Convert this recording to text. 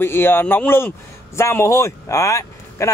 Bị nóng lưng, ra mồ hôi. Đấy. Cái này.